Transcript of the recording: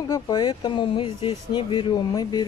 Поэтому мы здесь не берем. Мы берем.